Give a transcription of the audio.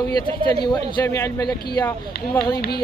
تحت لواء الجامعة الملكية المغربية.